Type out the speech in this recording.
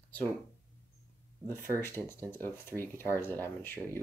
So the first instance of three guitars that I'm going to show you